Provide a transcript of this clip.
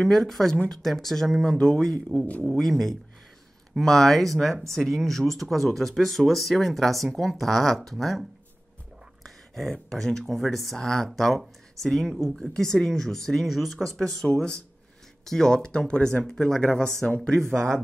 Primeiro que faz muito tempo que você já me mandou o e-mail, mas, né, seria injusto com as outras pessoas se eu entrasse em contato, né, pra gente conversar tal. O que seria injusto? Seria injusto com as pessoas que optam, por exemplo, pela gravação privada.